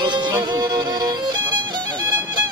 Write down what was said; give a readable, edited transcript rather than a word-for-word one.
Samsun.